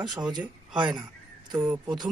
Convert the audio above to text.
সহজে হয় না। তো প্রথম।